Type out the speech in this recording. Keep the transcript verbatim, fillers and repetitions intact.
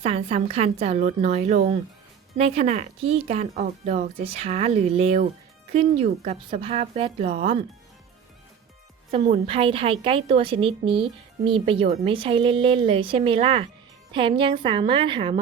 สารสำคัญจะลดน้อยลง ในขณะที่การออกดอกจะช้าหรือเร็ว ขึ้นอยู่กับสภาพแวดล้อม สมุนไพรไทยใกล้ตัวชนิดนี้มีประโยชน์ไม่ใช่เล่นๆเลยใช่ไหมล่ะ แถมยังสามารถหามา